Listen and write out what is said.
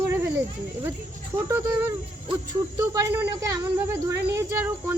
ধরে ফেলেছে। এবার ছোটো তো, এবার ও ছুটতেও পারেনি, মানে ওকে এমনভাবে ধরে নিয়েছে আর ও কোন।